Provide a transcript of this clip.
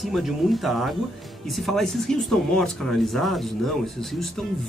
Cima de muita água, e se falar, esses rios estão mortos, canalizados? Não, esses rios estão